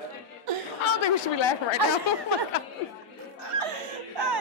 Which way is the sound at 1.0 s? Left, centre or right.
Left.